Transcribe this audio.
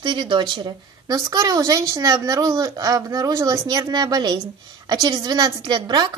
Дочери. Но вскоре у женщины обнаружилась нервная болезнь, а через 12 лет брака.